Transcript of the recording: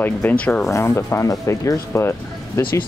Like venture around to find the figures, but this used